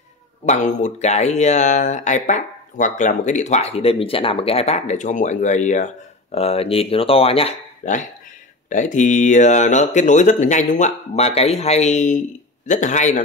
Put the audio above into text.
Bằng một cái iPad hoặc là một cái điện thoại. Thì đây mình sẽ làm một cái iPad để cho mọi người nhìn cho nó to nhá. Đấy. Đấy thì nó kết nối rất là nhanh đúng không ạ? Mà cái hay rất là hay là.